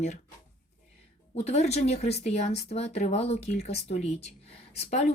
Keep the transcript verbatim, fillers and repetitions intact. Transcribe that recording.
Утвердження християнства тривало кілька століть. Спалювання.